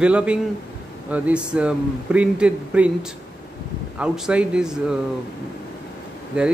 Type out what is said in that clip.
Developing this printed print outside is there.